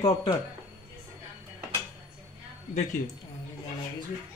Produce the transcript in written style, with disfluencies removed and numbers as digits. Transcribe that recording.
Helicopter देखिए।